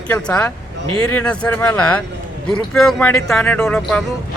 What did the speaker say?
ಕೆಲಸ ನೀರಿನ ಹೆಸರ ಮೇಲೆ ದುರುಪಯೋಗ ಮಾಡಿ ತಾನೇ ಡೆವಲಪ್ ಅದು.